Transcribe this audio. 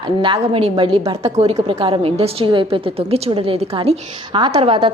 నాగమణి మళ్ళీ భర్త కోరిక ప్రకారం ఇండస్ట్రీ వైపు అయితే తొంగి చూడలేదు. కానీ ఆ తర్వాత